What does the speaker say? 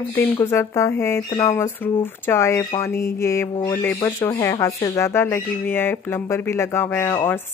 दिन गुजरता है इतना मसरूफ़, चाय पानी ये वो, लेबर जो है हद से ज़्यादा लगी हुई है, प्लम्बर भी लगा हुआ है और।